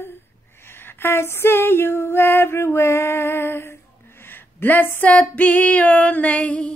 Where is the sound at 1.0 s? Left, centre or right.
Left.